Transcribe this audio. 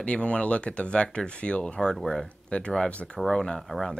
Even want to look at the vectored field hardware that drives the corona around the